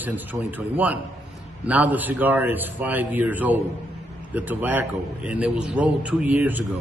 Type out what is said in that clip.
Since 2021. Now the cigar is 5 years old, the tobacco, and it was rolled 2 years ago.